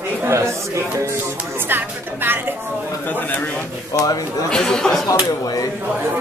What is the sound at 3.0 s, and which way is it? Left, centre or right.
Speech, left.